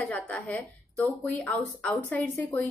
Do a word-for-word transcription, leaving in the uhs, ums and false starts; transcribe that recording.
जाता है तो कोई आउटसाइड से कोई।